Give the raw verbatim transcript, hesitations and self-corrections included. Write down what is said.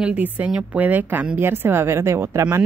El diseño puede cambiar, se va a ver de otra manera.